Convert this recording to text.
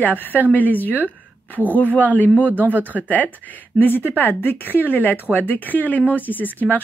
À fermer les yeux pour revoir les mots dans votre tête. N'hésitez pas à décrire les lettres ou à décrire les mots si c'est ce qui marche.